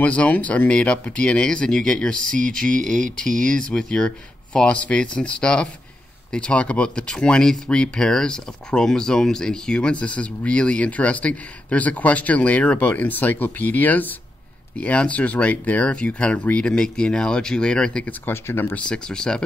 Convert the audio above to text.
Chromosomes are made up of DNAs, and you get your CGATs with your phosphates and stuff. They talk about the 23 pairs of chromosomes in humans. This is really interesting. There's a question later about encyclopedias. The answer is right there if you kind of read and make the analogy later. I think it's question number 6 or 7.